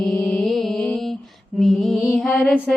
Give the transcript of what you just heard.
ನೀ ಹರಸ.